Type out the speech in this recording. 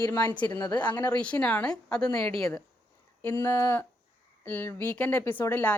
തീരുമാനിച്ചിരുന്നത്. അങ്ങനെ ഋഷിനാണ് അത് നേടിയത്. ഇന്ന് വീക്കെൻഡ് എപ്പിസോഡിൽ.